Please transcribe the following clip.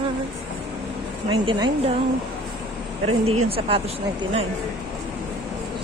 99 daw. Pero hindi yung sapatos 99.